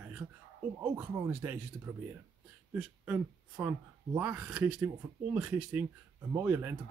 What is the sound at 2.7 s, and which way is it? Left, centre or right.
Speech, centre.